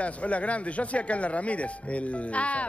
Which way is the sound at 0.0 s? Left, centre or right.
Left.